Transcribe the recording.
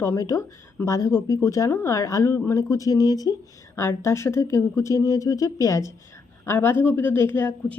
Tomato, বাঁধাকপি কুচানো আর আলু মানে কুচিয়ে নিয়েছি, আর তার সাথে কুচিয়ে নিয়েছি হচ্ছে পেঁয়াজ। আর বাঁধাকপি তো দেখলে কুচিয়ে।